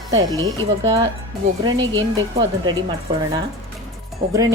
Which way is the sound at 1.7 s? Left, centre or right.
Right.